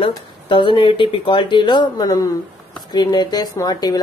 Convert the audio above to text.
1080p క్వాలిటీలో మనం screen అయితే స్మార్ట్ టీవీ.